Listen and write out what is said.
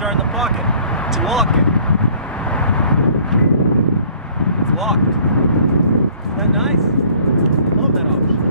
Are in the pocket. To lock it. It's locked. Isn't that nice? I love that option.